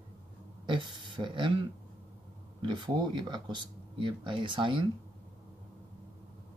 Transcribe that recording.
FM لفوق يبقى cos، يبقى إيه؟ Sine.